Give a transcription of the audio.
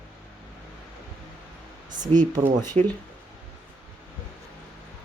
Свій профіль.